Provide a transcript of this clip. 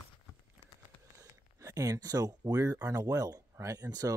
And so we're on a well, right? And so